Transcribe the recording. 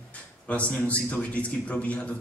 Vlastně musí to vždycky probíhat v